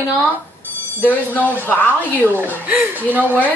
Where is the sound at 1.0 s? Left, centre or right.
Left.